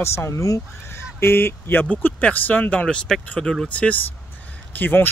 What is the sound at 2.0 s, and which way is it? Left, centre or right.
Speech, left.